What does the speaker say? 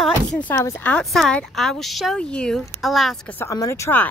Since I was outside, I will show you Alaska, so I'm going to try.